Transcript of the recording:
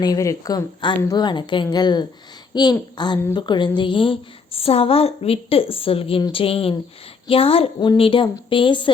அனைவருக்கும் அன்பு வணக்கங்கள். என் அன்பு குழந்தையே, சவால் விட்டு சொல்கின்றேன். யார் உன்னிடம் பேச